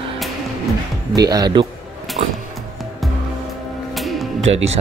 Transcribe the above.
Diaduk jadi.